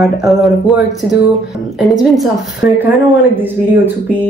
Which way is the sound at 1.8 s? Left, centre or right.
Centre.